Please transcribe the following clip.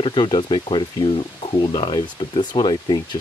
Spyderco does make quite a few cool knives, but this one I think just